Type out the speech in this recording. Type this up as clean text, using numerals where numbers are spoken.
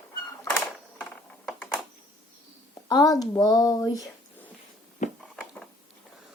Отбой.